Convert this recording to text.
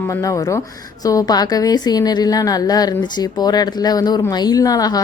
தான் வரும். ஸோ பார்க்கவே சீனரிலாம் நல்லா இருந்துச்சு. போகிற இடத்துல வந்து ஒரு மயில்லாம் அழகாக.